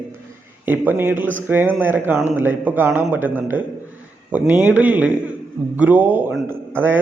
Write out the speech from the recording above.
ഇപ്പോൾ നീഡിൽ സ്ക്രീനിൽ നേരെ കാണുന്നില്ല, ഇപ്പോൾ കാണാൻ പറ്റുന്നുണ്ട്. നീഡിലിൽ ഗ്രോ ഉണ്ട്, അതായത്.